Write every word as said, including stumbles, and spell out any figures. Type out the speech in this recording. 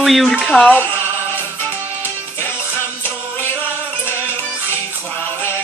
You'd come.